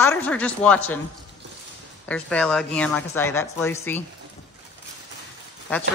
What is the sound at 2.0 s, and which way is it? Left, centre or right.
A woman's voice, centre.